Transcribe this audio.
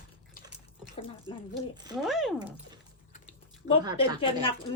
ขนาดนั้นเลย โอ้ย บ่เป็นแค่นัก